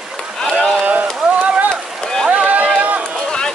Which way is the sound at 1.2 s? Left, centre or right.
Right.